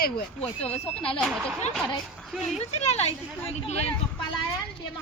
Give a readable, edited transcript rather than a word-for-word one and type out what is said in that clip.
હોય તો હવે શોખ ના લે, હોય તો શું કરે? શું કેટલા લાવી? બે પપ્પા લાયા ને બે.